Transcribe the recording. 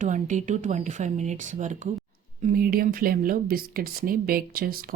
20 to 25 minutes వరకు medium ఫ్లేమ్లో బిస్కెట్స్ని bake చేసుకో.